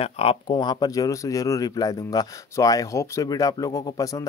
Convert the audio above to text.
आपको वहाँ पर जरूर से जरूर रिप्लाई दूंगा। सो I hope से वीडियो आप लोगों को पसंद।